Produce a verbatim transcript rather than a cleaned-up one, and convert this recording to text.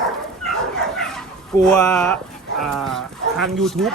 กลัว อ่าทาง YouTube.